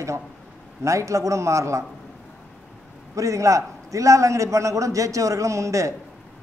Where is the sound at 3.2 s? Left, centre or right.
Right.